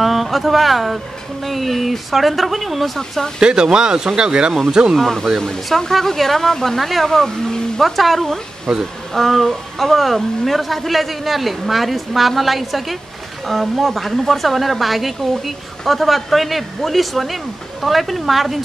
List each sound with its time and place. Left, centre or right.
0.0 s a woman's voice: centre
3.3 s speech: right
5.7 s a woman's voice: centre
7.1 s speech: centre
7.8 s a woman's voice: centre
9.1 s a woman's voice: centre